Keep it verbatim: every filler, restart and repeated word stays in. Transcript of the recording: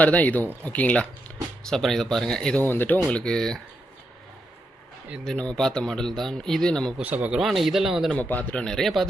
மாதிரி தான் இதுவும், ஓகேங்களா? ஸோ அப்புறம் இதை பாருங்கள். இதுவும் வந்துட்டு உங்களுக்கு இது நம்ம பார்த்த மாடல் தான். இது நம்ம புதுசாக பார்க்குறோம். ஆனால் இதெல்லாம் வந்து நம்ம பார்த்துட்டோம், நிறைய பார்த்து.